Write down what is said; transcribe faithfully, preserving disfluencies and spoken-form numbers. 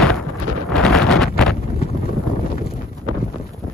(no speech)